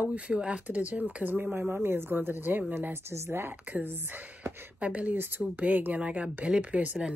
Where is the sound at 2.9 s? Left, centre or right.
Right.